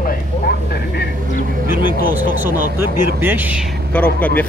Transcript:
1996, 1.5, коробка.